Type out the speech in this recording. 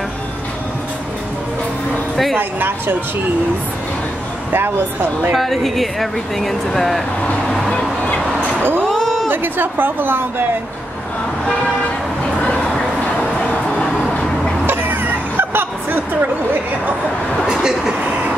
It's like nacho cheese. That was hilarious. How did he get everything into that? Ooh, look at your provolone, babe. Too through.